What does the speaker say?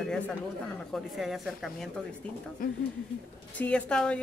De Salud, a lo mejor y si hay acercamientos distintos. Sí, he estado yo.